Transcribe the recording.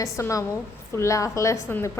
చేస్తున్నాము. ఫుల్ ఆకలేస్తుంది.